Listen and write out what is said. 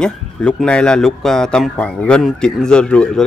Nhé. Lúc này là lúc tầm khoảng gần 9 giờ rưỡi rồi.